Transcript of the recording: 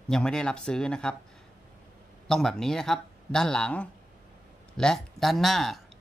ยังไม่ได้รับซื้อนะครับ ต้องแบบนี้นะครับ ด้านหลัง และด้านหน้า